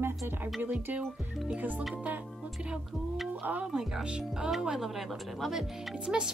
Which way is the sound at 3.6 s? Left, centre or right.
Centre.